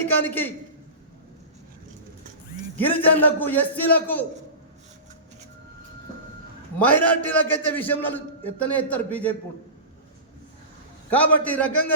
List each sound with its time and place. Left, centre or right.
0.0 s a man's voice: centre
2.7 s a man's voice: centre
6.7 s a man's voice: centre
11.1 s speech: centre